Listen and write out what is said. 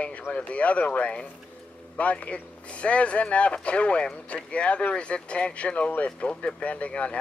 Arrangement of the other rein, but it says enough to him to gather his attention a little, depending on how.